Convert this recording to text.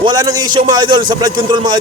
Wala nang issue, mga idol, sa flood control, mga.